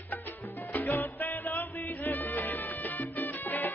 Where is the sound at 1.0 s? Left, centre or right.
Left.